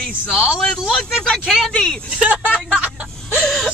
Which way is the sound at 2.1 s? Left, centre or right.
Right.